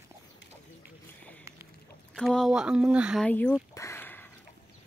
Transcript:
Kawawa ang mga hayop.